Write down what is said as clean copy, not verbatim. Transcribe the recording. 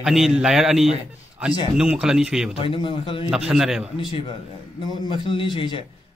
ꯑꯅꯤ ꯂꯥꯌꯔ ꯑꯅꯤ꯫ ꯍꯣꯏ꯫ ꯁꯤꯁꯦ꯫ ꯅꯨꯡ ꯃꯈꯜ ꯑꯅꯤ ꯁꯨꯏꯌꯦꯕ꯫ ꯍꯣꯏ, ꯅꯨꯡ ꯃꯈꯜ ꯑꯅꯤ ꯅꯞꯁꯟꯅꯔꯦꯕ꯫ ꯑꯅꯤ ꯁꯨꯏꯕ꯫ ꯅꯨꯡ ꯃꯈꯜ ꯑꯅꯤ ꯁꯨꯏꯁꯦ꯫